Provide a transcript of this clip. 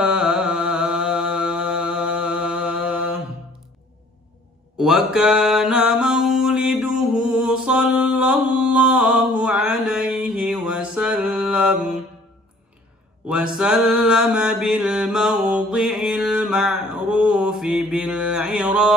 وكان مولده صلى الله عليه وسلم بالموضع المعروف بالعراق.